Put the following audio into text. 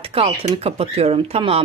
Artık altını kapatıyorum. Tamam.